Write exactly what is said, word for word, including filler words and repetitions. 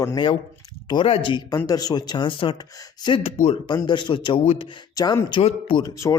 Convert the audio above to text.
નેવું, ધોરાજી પંદરસો છાસઠ, સિદ્ધપુર પંદરસો ચૌદ, જામજોધપુર સોળ.